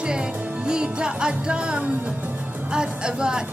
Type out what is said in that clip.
שידע אדם.